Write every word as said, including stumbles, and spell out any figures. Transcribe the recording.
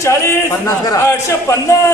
चाळीस, आठशे पन्नास.